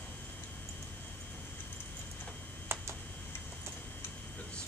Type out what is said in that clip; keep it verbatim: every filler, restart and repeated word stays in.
It's